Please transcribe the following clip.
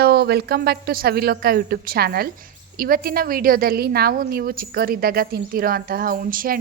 Welcome back to Saviloka YouTube channel. ಇವತ್ತಿನ ವಿಡಿಯೋದಲ್ಲಿ ನಾವು ನೀವು ಚಿಕ್ಕವರಿದ್ದಾಗ ತಿಂತಿರೋ ಅಂತಹ ಹುಣಸೆ.